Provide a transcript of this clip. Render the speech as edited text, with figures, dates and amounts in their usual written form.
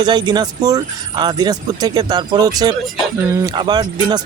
যাই দিনাজপুর, আর দিনাজপুর থেকে তারপরে হচ্ছে আবার দিনাজপুর।